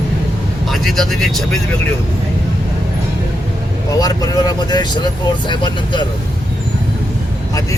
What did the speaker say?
अजितदादाची छबीच वेगळी होती. पवार परिवारामध्ये शरद पवार साहेबांनंतर. अजित.